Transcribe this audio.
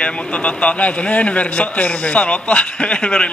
Mutta Lähetän Enverille terveisiä. Sanotaan Enverille.